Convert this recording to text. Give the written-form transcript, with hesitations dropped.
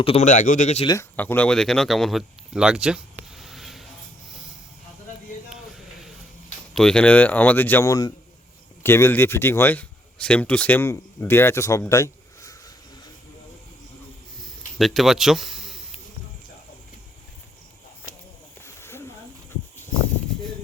তো তোমরা আগেও দেখেছিলে, এখন একবার দেখে নাও কেমন লাগছে। তো এখানে আমাদের যেমন কেবেল দিয়ে ফিটিং হয়, same to same দেওয়া আছে সবটাই, দেখতে পাচ্ছ।